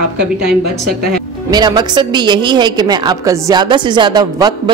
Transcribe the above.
आपका भी टाइम बच सकता है। मेरा मकसद भी यही है कि मैं आपका ज़्यादा से ज़्यादा वक्त।